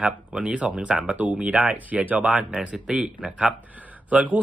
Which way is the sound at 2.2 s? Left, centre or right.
Right.